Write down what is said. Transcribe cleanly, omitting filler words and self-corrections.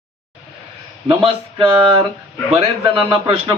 नमस्कार. बरेच जणांना प्रश्न.